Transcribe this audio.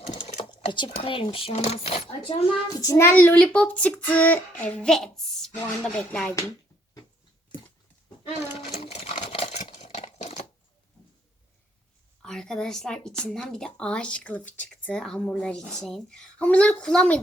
Açıp koyarım, bir şey olmaz. Açamaz. İçinden lollipop çıktı. Evet. Bu anda beklerdim. Arkadaşlar, içinden bir de ağaç kılıfı çıktı hamurlar için. Hamurları kullanmayın.